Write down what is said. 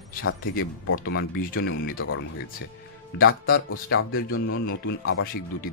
7 থেকে বর্তমান 20 জনে উন্নীতকরণ হয়েছে। ডাক্তার ও স্টাফদের জন্য নতুন আবাসিক দুটি।